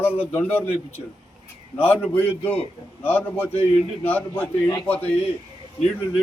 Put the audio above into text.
దండోరు లేపించారు. నార్లు పోయొద్దు, నార్లు పోతే ఎండిపోతాయి, నీళ్లు.